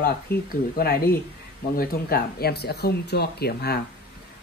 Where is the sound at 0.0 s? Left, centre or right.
Left.